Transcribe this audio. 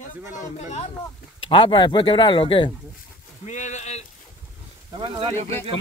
Ah, para después quebrarlo, ¿o qué?